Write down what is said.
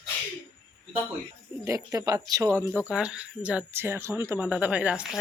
দেখতে পাচ্ছ অন্ধকার যাচ্ছে এখন তোমার দাদাভাই রাস্তায়।